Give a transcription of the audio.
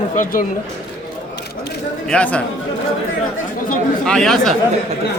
Yeah sir. Yeah sir.